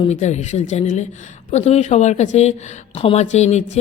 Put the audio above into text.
মৌমিতার হেসেল চ্যানেলে। প্রথমেই সবার কাছে ক্ষমা চেয়ে নিচ্ছি।